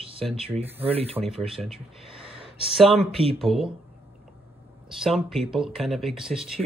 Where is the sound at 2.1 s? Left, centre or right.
Centre.